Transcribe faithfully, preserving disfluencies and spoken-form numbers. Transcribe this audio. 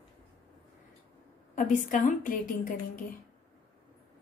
अब इसका हम प्लेटिंग करेंगे।